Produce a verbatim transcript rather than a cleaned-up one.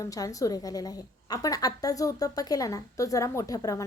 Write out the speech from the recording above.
छान सुरेख आलेला आहे. आपण आत्ता जो उत्तप्पा केला ना तो जरा मोठ्या प्रमाणात.